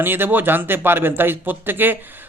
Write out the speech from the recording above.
জানিয়ে দেবো, জানতে পারবেন। তাই প্রত্যেকে